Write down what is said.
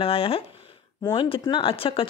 लगाया है। मोइन जितना अच्छा।